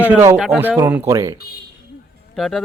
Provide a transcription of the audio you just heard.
শিশুরাও অংশগ্রহণ করে। টাটা।